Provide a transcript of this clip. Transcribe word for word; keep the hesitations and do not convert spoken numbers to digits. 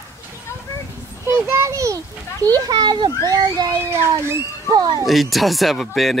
Hey, Daddy, he has a Band-Aid on his butt. He does have a Band-Aid.